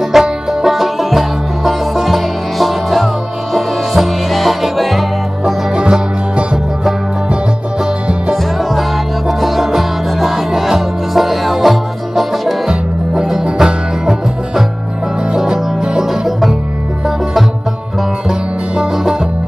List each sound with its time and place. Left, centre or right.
0.1 s music: centre
5.4 s music: right
9.4 s music: centre
12.6 s music: centre